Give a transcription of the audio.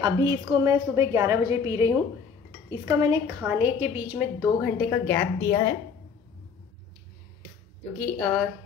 अभी इसको मैं सुबह 11 बजे पी रही हूँ। इसका मैंने खाने के बीच में 2 घंटे का गैप दिया है, क्योंकि